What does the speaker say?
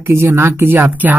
कीजिए ना कीजिए, आपके।